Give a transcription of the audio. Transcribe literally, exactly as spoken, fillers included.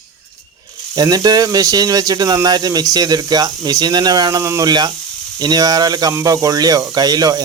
എന്നിട്ട് മെഷീൻ വെച്ചിട്ട് നന്നായിട്ട് മിക്സ് ചെയ്തെടുക്കുക. മെഷീൻ തന്നെ വേണമെന്നൊന്നുമില്ല. ഇനി വേറെ വല്ല കമ്പോ കൊള്ളിയോ കയ്യിലോ.